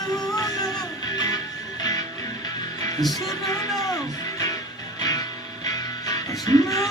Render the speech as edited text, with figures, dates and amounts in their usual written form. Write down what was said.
No, no. I said no, no. I said no.